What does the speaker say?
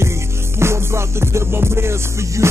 Boo, I'm about to dead my mans for you.